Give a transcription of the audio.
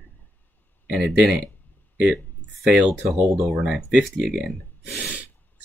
And it didn't. It failed to hold over 950 again.